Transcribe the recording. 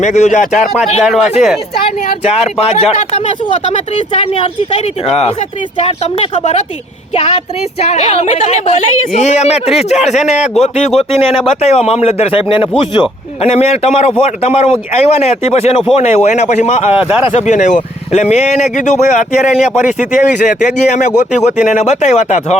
મેં કીધું જે આ ચાર પાંચ ઝાડવા છે, 30 ઝાડની અરજી કરી ચાર પાંચ ઝાડ. તમે શું હો? તમે 30 ઝાડની અરજી કરી હતી તો 30 30 ઝાડ તમને ખબર હતી કે આ 30 ઝાડ એ અમે તમને બોલાવીએ. ઈ અમે 30 ઝાડ છે ને ગોતી ગોતીને એને બતાવ્યા મામલતદાર સાહેબને, એને પૂછજો. અને મેં તમારો ફોન, તમારો આવ્યા ને તે પછી એનો ફોન આવ્યો, એના પછી ધારાસભ્યને આવ્યો. એટલે મેં એને કીધું, ભાઈ, અત્યારે અહીંયા પરિસ્થિતિ એવી છે. તે દી અમે ગોતી ગોતીને એને બતાવ્યા હતા.